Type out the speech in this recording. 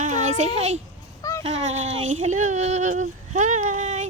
Hi, say hi. Hi, hello. Hi.